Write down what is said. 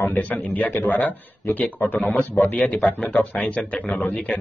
Foundation India के द्वारा, जो कि एक ऑटोनॉमस बॉडी है department of science and technology के।